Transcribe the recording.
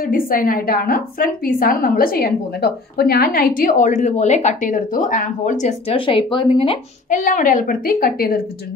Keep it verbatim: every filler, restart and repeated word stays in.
Design ആയിട്ടാണ് front പീസാണ് നമ്മൾ ചെയ്യാൻ പോകുന്നത് കേട്ടോ. അപ്പോൾ ഞാൻ നൈറ്റി ഓൾറെഡി ഇതുപോലെ കട്ട് ചെയ്തെടുത്തു. Arm hole, chest, shape എന്നിങ്ങനെ എല്ലാം അടയാളപ്പെടുത്തി കട്ട് ചെയ്തെടുത്തിട്ടുണ്ട്.